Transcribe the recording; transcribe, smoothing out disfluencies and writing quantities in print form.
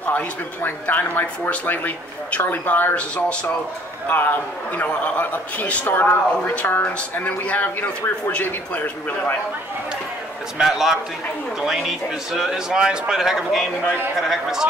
He's been playing dynamite for us lately. Charlie Byers is also, a key starter who returns. And then we have, 3 or 4 JV players we really like. It's Matt Lochtie, Dulaney. His Lions played a heck of a game tonight, had a heck of a